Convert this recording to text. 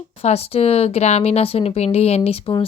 First గ్రామీణ సున్నిపిండి ఎన్ని spoons.